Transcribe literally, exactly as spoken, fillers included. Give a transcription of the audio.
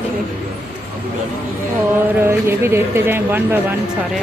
और ये भी देखते जाएं one by one सारे।